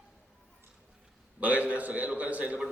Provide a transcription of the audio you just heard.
बघायचं, या सगळ्या लोकांनी सांगितलं पण.